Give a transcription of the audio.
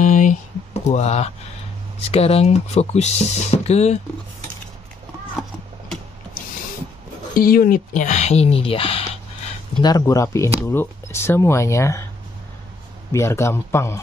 Gua sekarang fokus ke unitnya. Ini dia. Bentar, gue rapiin dulu semuanya biar gampang.